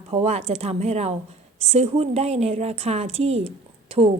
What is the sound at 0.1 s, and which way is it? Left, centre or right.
A woman's voice, right.